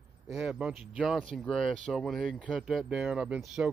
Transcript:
It had a bunch of Johnsongrass, so I went ahead and cut that down. I've been